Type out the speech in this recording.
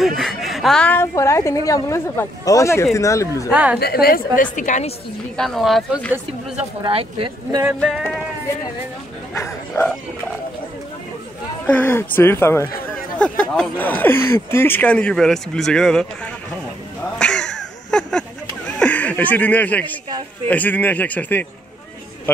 Α, φοράει την ίδια μπλούζα πάλι. Όχι, αυτή είναι άλλη μπλούζα. Δες τι κάνει στους vegan ο Άθος, δες την μπλούζα φοράει. Ναι, ναι. Σε ήρθαμε. Τι έχεις κάνει εκεί πέρα στην μπλούζα, για να δω. Εσύ την έφτιαξες. Εσύ την έφτιαξες αυτή.